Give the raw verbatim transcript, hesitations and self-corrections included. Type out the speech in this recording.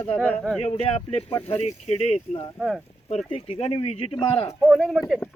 दादा, एवढे आपले पठारे खेडे आहेत ना, हा. प्रत्येक ठिकाणी विजिट मारा. हो, नाही, मग ते.